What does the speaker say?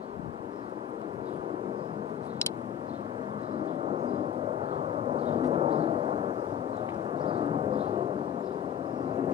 (no speech)